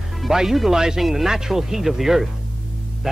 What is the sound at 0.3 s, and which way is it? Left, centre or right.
A man's voice, centre.